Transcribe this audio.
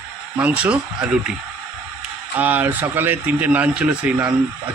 মাংস আর রুটি। আর সকালে 3টে নান ছিল, সেই নান।